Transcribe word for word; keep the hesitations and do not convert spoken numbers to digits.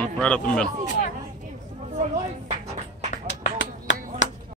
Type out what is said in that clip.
Right up the middle.